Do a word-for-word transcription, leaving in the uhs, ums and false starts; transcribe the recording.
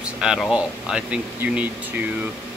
At all. I think you need to